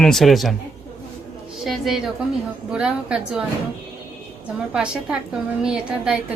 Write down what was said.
কেমন ছেলে চান? সে যেই রকমই হোক, বুড়া হোক আর জোয়ান হোক, আমার পাশে থাকবে, আমার মেয়েটার দায়িত্ব।